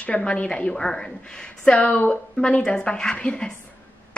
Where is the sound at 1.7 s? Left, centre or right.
Left.